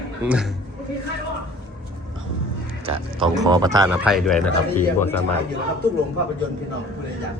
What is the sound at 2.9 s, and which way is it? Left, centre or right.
A man's voice, centre.